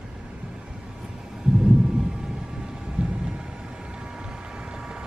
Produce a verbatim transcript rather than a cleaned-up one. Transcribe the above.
(no speech)